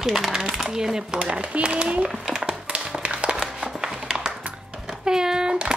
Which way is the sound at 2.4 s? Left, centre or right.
Right.